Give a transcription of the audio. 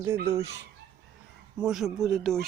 Буде дощ. Може, буде дощ.